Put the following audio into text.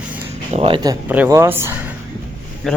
Давайте при вас.